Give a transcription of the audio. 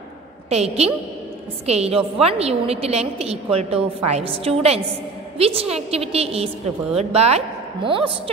Taking scale of 1 unit length equal to 5 students. Which activity is preferred by most